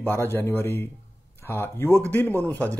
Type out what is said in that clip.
12 जानेवारी हा युवक दिन म्हणून साजरा.